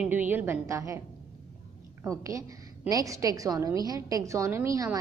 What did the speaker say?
Individual बनता है। Okay, next taxonomy है। टेक्सोनॉमी।